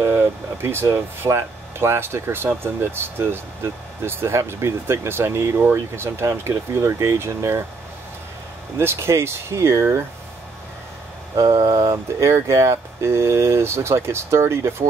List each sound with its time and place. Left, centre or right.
0.0 s speech: right
8.7 s speech: right
11.3 s speech: right